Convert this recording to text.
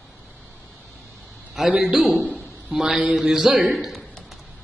I will do my result.